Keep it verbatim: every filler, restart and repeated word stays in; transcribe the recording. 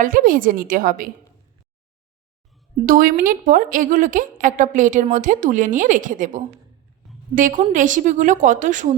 পাল্টে ভেজে নিতে হবে। দুই মিনিট পর এগুলোকে একটা প্লেটের মধ্যে তুলে নিয়ে রেখে দেব। দেখুন রেসিপিগুলো কত সুন্দর।